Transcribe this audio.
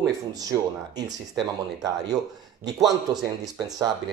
Funziona il sistema monetario, di quanto sia indispensabile.